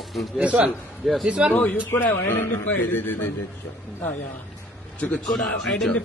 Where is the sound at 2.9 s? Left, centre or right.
Left.